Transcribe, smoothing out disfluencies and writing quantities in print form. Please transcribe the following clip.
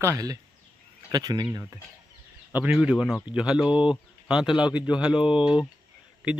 का है ले? कछु नहीं होते। अपनी वीडियो बनाओ कि जो हेलो, हाथ हिलाओ कि जो हेलो। कि।